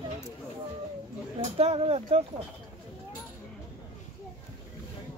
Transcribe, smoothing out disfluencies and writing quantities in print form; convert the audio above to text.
Ve tak ve dhɔl kɔ.